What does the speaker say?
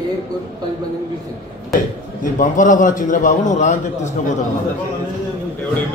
10 మందిని పిలిచింది. నీకు బంపర్ ఆఫర్ వచ్చిందిరా బాబు, నువ్వు రా అని చెప్పి తీసుకుపోతావు.